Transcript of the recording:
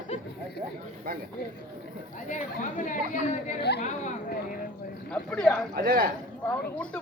வாங்க. அப்படியா? அதே. அவனுக்கு விட்டு.